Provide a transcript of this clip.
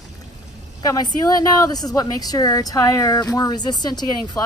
Got my sealant now. This is what makes your tire more resistant to getting